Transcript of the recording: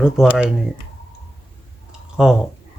หรือตัวอะไรนี่ ก็